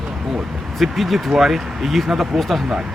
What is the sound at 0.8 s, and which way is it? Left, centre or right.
Speech, centre.